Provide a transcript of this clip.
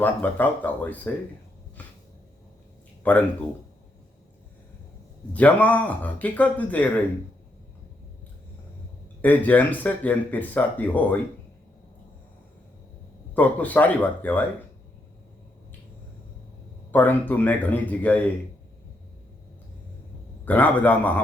વાત બતાવતા હોય છે, પરંતુ જેમાં હકીકત જે રહી એ જેમ છે તેમ પીરસાતી હોય તો તો સારી વાત કહેવાય. પરંતુ મેં ઘણી જગ્યાએ ઘણા બધા મહા